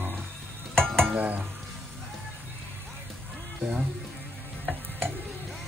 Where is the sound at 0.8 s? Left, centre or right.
Centre.